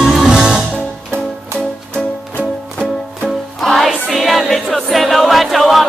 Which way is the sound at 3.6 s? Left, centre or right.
Centre.